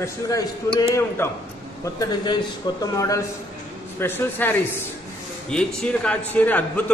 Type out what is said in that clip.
స్పెషల్గా ఇస్తూనే ఉంటాం. కొత్త డిజైన్స్, కొత్త మోడల్స్, స్పెషల్ శారీస్. ఏ చీరకు ఆ చీర అద్భుతం.